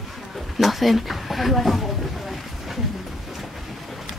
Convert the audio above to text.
Nothing.